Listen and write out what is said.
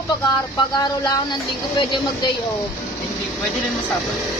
Pag araw lang ng linggo pwede mag-day off. Hindi, pwede rin masabot.